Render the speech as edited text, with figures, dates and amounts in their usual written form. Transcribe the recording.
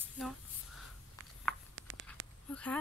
Đó. Nó khá.